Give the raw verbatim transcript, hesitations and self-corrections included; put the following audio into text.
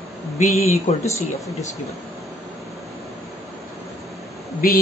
B E equal to C F, it is given. B E.